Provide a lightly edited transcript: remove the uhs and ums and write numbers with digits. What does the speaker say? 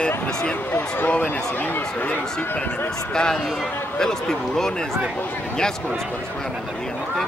300 jóvenes y niños se dieron cita en el estadio de los Tiburones de Puerto Peñasco, los cuales juegan en la Liga Norte.